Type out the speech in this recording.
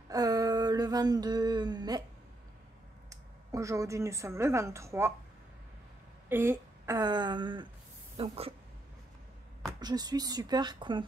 Le 22 mai. Aujourd'hui, nous sommes le 23. Et donc, je suis super contente.